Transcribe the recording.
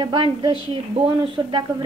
Bani, dă și bonusuri dacă vrei.